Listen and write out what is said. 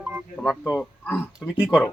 তোমার তো, তুমি কি করো?